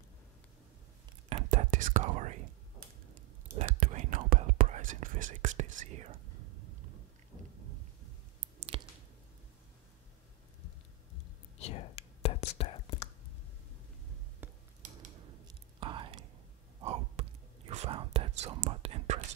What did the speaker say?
And that discovery led to a Nobel Prize in Physics this year. Yeah, that's that. I hope you found that somewhat interesting.